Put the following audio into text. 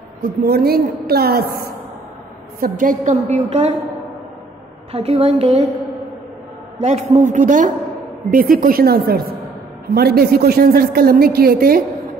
Good morning class. Subject computer 31 day. Let's move to the basic question answers. हमारे basic question answers कल हमने किए थे।